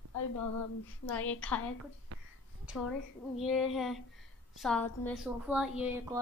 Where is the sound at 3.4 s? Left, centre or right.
Centre.